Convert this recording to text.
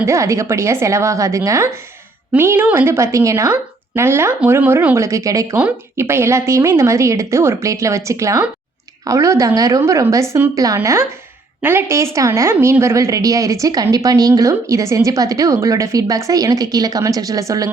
வந்து அதிகப்படியாக செலவாகாதுங்க. மீனும் வந்து பார்த்திங்கன்னா நல்லா மொறு மொறுன்னு உங்களுக்கு கிடைக்கும். இப்போ எல்லாத்தையுமே இந்த மாதிரி எடுத்து ஒரு பிளேட்டில் வச்சுக்கலாம். அவ்வளோதாங்க, ரொம்ப ரொம்ப சிம்பிளான நல்ல டேஸ்டான மீன் வறுவல் ரெடி ஆயிருச்சு. கண்டிப்பாக நீங்களும் இதை செஞ்சு பார்த்துட்டு உங்களோட ஃபீட்பேக்ஸை எனக்கு கீழே கமெண்ட் செக்ஷனில் சொல்லுங்கள்.